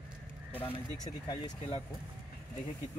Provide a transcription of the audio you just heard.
थोड़ा नज़दीक से दिखाइए इस केला को, देखिए कितना।